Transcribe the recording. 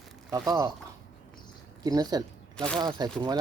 เราก็ กินนั้นเสร็จแล้วก็ใส่ถุงไว้